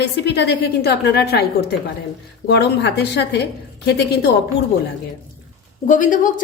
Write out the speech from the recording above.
রেসিপিটা দেখে কিন্তু আপনারা ট্রাই করতে পারেন। গরম ভাতের সাথে খেতে কিন্তু অপূর্ব লাগে। গোবিন্দভোগ।